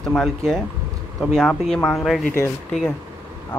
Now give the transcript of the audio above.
इस्तेमाल किया है। तो अब यहाँ पे ये मांग रहा है डिटेल, ठीक है।